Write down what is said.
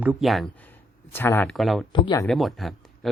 ทุกอย่าง ฉลาดกว่าเราทุกอย่างได้หมดครับ